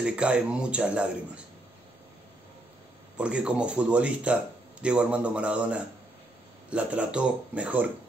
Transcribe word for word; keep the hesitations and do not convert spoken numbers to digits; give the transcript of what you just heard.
Le caen muchas lágrimas. Porque como futbolista, Diego Armando Maradona la trató mejor.